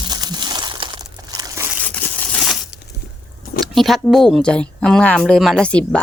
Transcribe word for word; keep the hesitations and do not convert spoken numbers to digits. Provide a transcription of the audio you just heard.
มีผักบุ้งจ้ะงามๆเลยมัดละสิบบาท